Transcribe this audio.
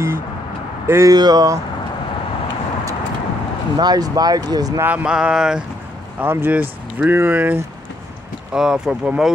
L. Nice bike, it's not mine. I'm just viewing for promotion.